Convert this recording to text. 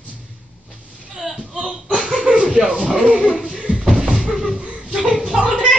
Yo. Don't fall down.